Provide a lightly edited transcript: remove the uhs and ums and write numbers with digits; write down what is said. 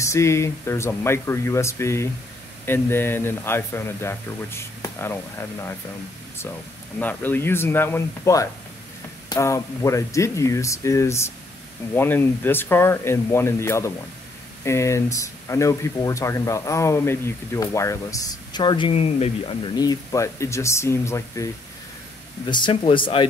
C, there's a micro USB, and then an iPhone adapter, which I don't have an iPhone, so I'm not really using that one. But what I did use is one in this car and one in the other one. And I know people were talking about, oh, maybe you could do a wireless charging, maybe underneath, but it just seems like the simplest